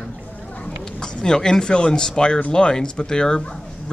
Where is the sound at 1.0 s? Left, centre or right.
Centre.